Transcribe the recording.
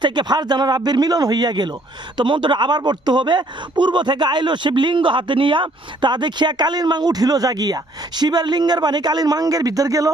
থেকে ফারজানা রাব্বির মিলন হইয়া গেল। তো মন্ত্রটা আবার পড়তে হবে। পূর্ব থেকে আইলো শিবলিঙ্গ হাতে নিয়া, তা দেখিয়া কালীর মাং উঠিল জাগিয়া। শিবের লিঙ্গের বাণী কালীর মাঙ্গের ভিতর গেল।